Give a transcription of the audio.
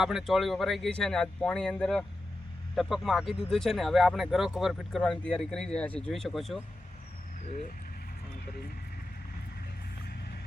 આપણે ચોળી વપરાઈ ગઈ છે અને આજ પાણી અંદર ટપકમાં હાકી દીધું છે ને હવે આપણે ગરો કવર ફિટ કરવાની તૈયારી કરી રહ્યા છીએ. જોઈ શકો છો એ આમ કરીને.